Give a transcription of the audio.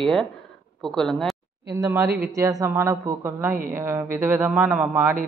பூக்களுங்க. இந்த மாதிரி வித்தியாசமான பூக்கள்லாம் விதவிதமாக நம்ம மாடி.